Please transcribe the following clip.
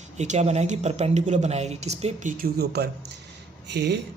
ये क्या बनाएगी, परपेंडिकुलर बनाएगी किस पे, PQ के ऊपर। ए।